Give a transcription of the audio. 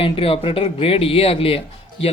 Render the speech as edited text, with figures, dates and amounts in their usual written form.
Entry operator grade A ಆಗಲಿ.